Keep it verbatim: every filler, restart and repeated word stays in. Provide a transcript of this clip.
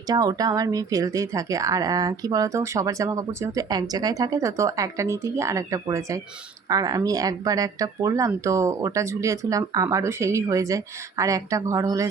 এটা ওটা আমার মেয়ে ফেলতেই থাকে। আর কী বলতো, সবার জামা কাপড় যেহেতু এক জায়গায় থাকে তো তো একটা নিতে গিয়ে আর একটা পরে যায়। আর আমি একবার একটা পরলাম তো ওটা ঝুলিয়ে তুললাম, আমারও সেই হয়ে যায়। আর একটা ঘর হলে।